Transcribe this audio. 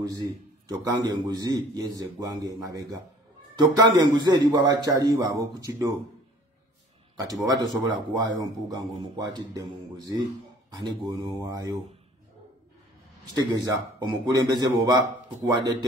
Nguzi, kyokka ng'enguzi yezza eggwanga emabega, kyokka ng'enguzi eriibwa bakyaliibo ab'oku kido. Kati bw'oba tosobola kuwaayo Mpuuga ng'omukwatidde mu nguzi, ani gw'onoowaayo? Kitegeeza omukulembeze bw'oba tukuwadde.